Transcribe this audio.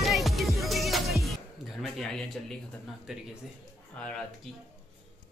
घर में तैयारियां चल रही खतरनाक तरीके से आज रात की।